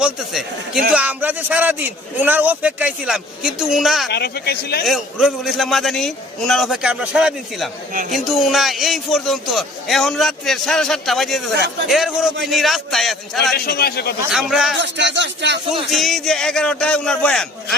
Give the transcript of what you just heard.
বলতেছে, কিন্তু আমরা যে সারাদিন উনার অপেক্ষায় ছিলাম, কিন্তু উনার রফিকুল ইসলাম মাদানী উনার অপেক্ষায় আমরা সারাদিন ছিলাম, কিন্তু উনা এই পর্যন্ত এখন রাত্রের 7:30 বাজে যেতেছে, এরপরও তিনি রাস্তায় আছেন সারাদিন। আমরা শুনছি যে 11টায় উনার বয়ান।